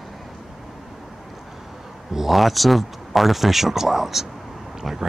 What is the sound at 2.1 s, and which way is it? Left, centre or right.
Speech, centre.